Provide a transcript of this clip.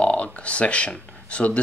Section. So this